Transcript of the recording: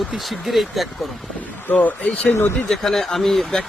অতি শিগগিরই ত্যাগ করো। তো এই সেই নদী যেখানে আমি ব্যাক।